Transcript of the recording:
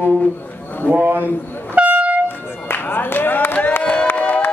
1.